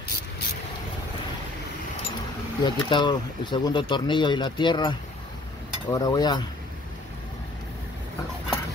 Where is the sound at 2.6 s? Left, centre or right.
Centre.